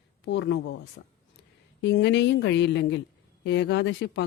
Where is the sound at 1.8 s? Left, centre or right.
Left.